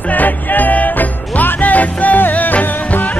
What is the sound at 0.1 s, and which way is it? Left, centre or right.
Music, left.